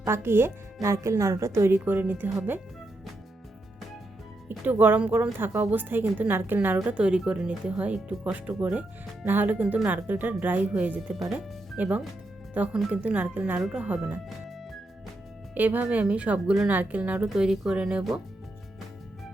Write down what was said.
পাকিয়ে নারকেল নাড়ুটা তৈরি করে নিতে হবে। একটু গরম গরম থাকা অবস্থায় কিন্তু নারকেল নাড়ুটা তৈরি করে নিতে হয়, একটু কষ্ট করে, নাহলে কিন্তু নারকেলটা ড্রাই হয়ে যেতে পারে এবং তখন কিন্তু নারকেল নাড়ুটা হবে না। এভাবে আমি সবগুলো নারকেল নাড়ু তৈরি করে নেব।